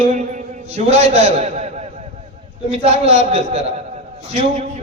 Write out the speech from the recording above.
शिवराय तयार होतो. तुम्ही चांगला अभ्यास करा. शिव.